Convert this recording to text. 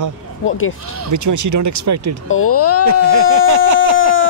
What gift? Which one she don't expect it. Oh!